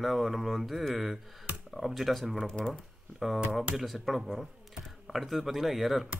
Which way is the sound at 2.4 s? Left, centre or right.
Centre.